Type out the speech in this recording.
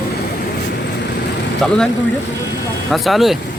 चालू आहे ना तो व्हिडिओ? हा, चालू आहे.